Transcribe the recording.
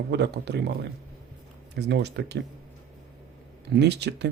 Водок отримали. Знову ж таки, нищити.